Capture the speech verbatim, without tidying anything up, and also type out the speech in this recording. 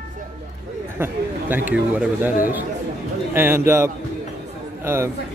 Thank you, whatever that is. And uh, uh,